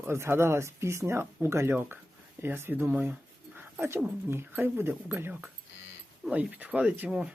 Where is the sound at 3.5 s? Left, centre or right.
Right.